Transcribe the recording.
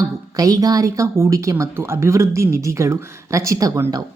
ಹಾಗೂ ಕೈಗಾರಿಕಾ ಹೂಡಿಕೆ ಮತ್ತು ಅಭಿವೃದ್ಧಿ ನಿಧಿಗಳು ರಚಿತಗೊಂಡವು.